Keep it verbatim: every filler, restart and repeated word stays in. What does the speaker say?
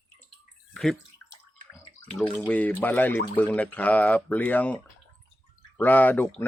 คลิป ลุงวีบ้านไร่ริมบึงนะครับ เลี้ยง ปลาดุก